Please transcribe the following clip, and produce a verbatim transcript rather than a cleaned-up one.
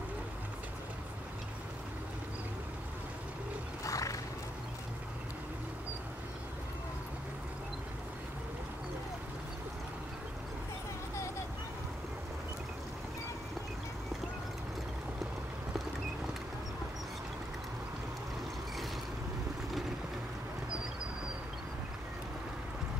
(no speech)